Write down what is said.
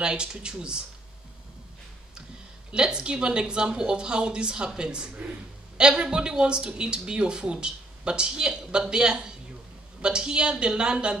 Right to choose. Let's give an example of how this happens. Everybody wants to eat bio food, but here the land and